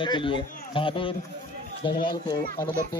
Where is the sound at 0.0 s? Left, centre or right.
Centre.